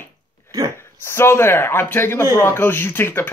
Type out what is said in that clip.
So there, I'm taking the Broncos, you take the